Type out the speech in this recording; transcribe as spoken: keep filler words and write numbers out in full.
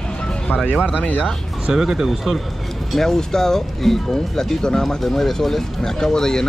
Para llevar también ya. Se ve que te gustó. Me ha gustado y con un platito nada más de nueve soles me acabo de llenar.